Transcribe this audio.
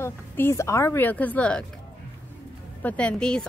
These are real, because look. But then these